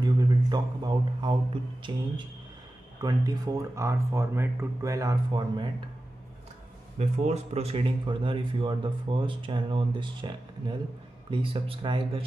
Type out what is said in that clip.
We will talk about how to change 24-hour format to 12-hour format. Before proceeding further, if you are the first channel on this channel, please subscribe the